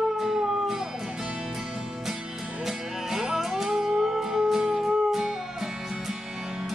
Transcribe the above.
(no speech)